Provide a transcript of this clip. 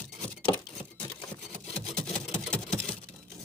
(no speech)